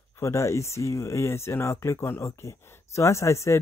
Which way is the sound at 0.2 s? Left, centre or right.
Left.